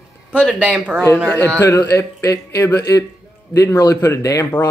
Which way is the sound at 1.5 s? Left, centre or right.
Left.